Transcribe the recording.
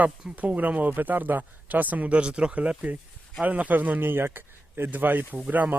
Półgramowa petarda, czasem uderzy trochę lepiej, ale na pewno nie jak 2,5 grama.